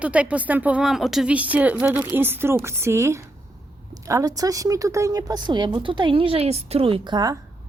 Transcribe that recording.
Tutaj postępowałam oczywiście według instrukcji, ale coś mi tutaj nie pasuje, bo tutaj niżej jest trójka.